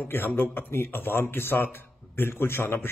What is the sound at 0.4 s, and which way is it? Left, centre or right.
A man's voice, left.